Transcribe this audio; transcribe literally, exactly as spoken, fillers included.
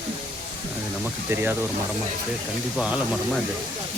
அது நமக்கு தெரியாத ஒரு மரமாக இருக்குது. கண்டிப்பாக ஆலமரமாக இது.